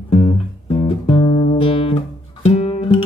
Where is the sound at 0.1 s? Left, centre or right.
Left.